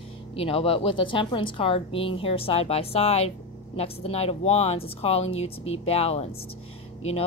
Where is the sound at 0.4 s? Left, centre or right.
Left.